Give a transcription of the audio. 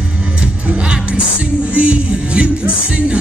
I can sing the lead, you can sing the